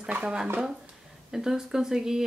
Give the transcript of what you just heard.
Está acabando. Entonces conseguí